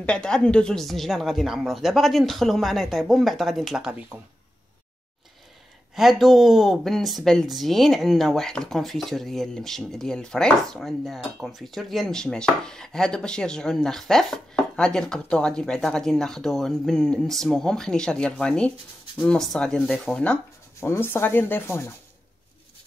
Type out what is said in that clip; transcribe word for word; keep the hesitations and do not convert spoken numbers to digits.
من بعد عاد ندوزو للزنجلان غادي نعمروه. دابا غادي ندخلهم معنا يطيبوا، من بعد غادي نتلاقى بكم. هادو بالنسبة للتزيين عندنا واحد ال confiture ديال المشم ديال ال fraise، وعندنا confiture ديال المشماش. هادو باش يرجعوا لنا خفاف غادي نقبطوا، غادي بعدا غادي ناخذوا نسموهم خنيشه ديال vanille، النص غادي نضيفو هنا والنص غادي نضيفو هنا.